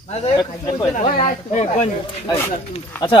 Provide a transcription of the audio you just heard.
আচ্ছা।